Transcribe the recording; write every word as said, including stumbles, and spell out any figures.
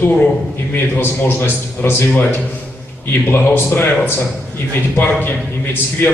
Имеет возможность развивать и благоустраиваться, иметь парки, иметь сквер.